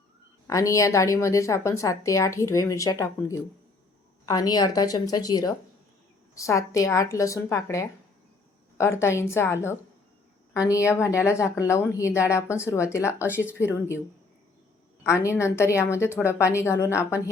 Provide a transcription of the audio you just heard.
आणि या डाळीमध्येच आपण 7 ते 8 हिरव्या मिरच्या टाकून घेऊ आणि अर्धा चमचा जिरं, 7 ते 8 लसूण पाकळ्या, अर्धा इंच आलं. आणि या भांड्याला झाकण लावून ही डाळ आपण सुरुवातीला अशीच फिरवून घेऊ आणि नंतर यामध्ये थोडं पाणी घालून आपण हे.